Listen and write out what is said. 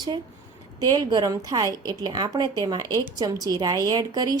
છે. તેલ ગરમ થાય એટલે આપણે તેમાં 1 ચમચી રાઈ એડ કરીશું.